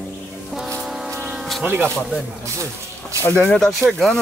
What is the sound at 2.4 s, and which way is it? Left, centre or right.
Speech, right.